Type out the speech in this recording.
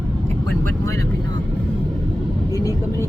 แอปเปิลเบิดน้อยแล้วพี่น้อง ปีนี้ก็ไม่ได้